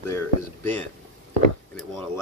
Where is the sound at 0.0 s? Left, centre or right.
Centre.